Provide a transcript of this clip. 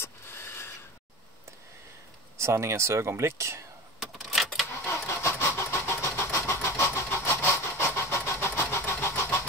Sanningens ögonblick.